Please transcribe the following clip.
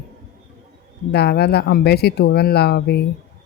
दाराला आंब्याचे तोरण लावावे.